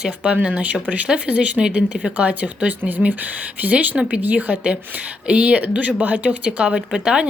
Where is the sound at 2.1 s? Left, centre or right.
Right.